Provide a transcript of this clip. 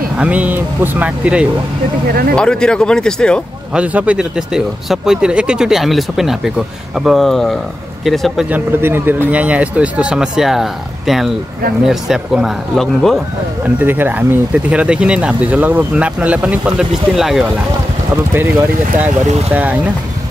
हामी पुस माघतिरै हो। अरूतिरको पनि त्यस्तै हो? हजुर, सबैतिर त्यस्तै हो। सबैतिर एकैचोटि हामीले सबै नापेको। अब के अरे सबै जनप्रतिनिधिहरूले यहाँ यहाँ यस्तो यस्तो समस्या त्यहाँ मेयर साहबकोमा लग्नुभयो, अनि त्यतिखेर हामी त्यतिखेरदेखि नै नाप्दैछौँ। लगभग नाप्नलाई पनि 15-20 दिन लाग्यो होला। अब फेरि घरि यता घरि उता होइन।